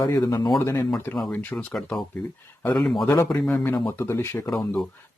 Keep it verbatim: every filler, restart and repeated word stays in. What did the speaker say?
ಅದನ್ನ ನೋಡ್ದೇನೆ ಏನ್ ಮಾಡ್ತೀವಿ ನಾವು ಇನ್ಶೂರೆನ್ಸ್ ಕಟ್ತಾ ಹೋಗ್ತೀವಿ. ಅದರಲ್ಲಿ ಮೊದಲ ಪ್ರೀಮಿಯಮಿನ ಮೊತ್ತದಲ್ಲಿ ಶೇಕಡ ಒಂದು.